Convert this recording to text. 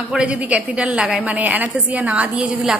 করে যদি ক্যাথিটার লাগায়, মানে অ্যানাস্থেসিয়া না দিয়ে যদি।